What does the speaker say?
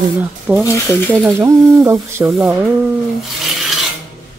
Là bố tính cái nó giống đâu sửa lỡ.